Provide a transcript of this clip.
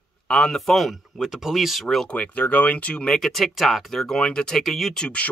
on the phone with the police real quick. They're going to make a TikTok. They're going to take a YouTube short.